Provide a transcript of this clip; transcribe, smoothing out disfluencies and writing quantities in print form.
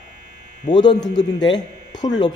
모던 등급인데 풀.